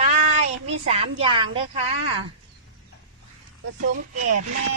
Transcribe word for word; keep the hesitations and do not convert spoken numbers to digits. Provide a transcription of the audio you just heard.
มีสามอย่างเด้อค่ะ ผสมแกบแน่